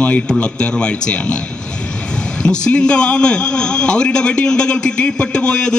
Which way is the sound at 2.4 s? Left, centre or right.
Centre.